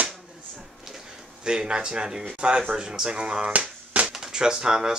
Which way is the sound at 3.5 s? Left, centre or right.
Right.